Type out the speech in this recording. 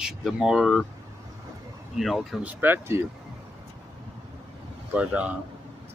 The more, you know, comes back to you. But